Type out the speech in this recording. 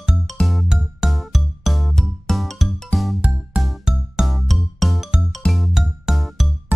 (no speech)